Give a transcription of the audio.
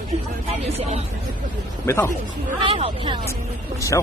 泰迪熊。没烫好。太好看了。钱。